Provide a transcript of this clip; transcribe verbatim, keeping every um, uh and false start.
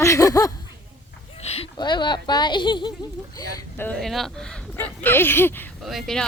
ไว้ว่าไป เออเนาะโอเคโอ้ยพี่น้อง.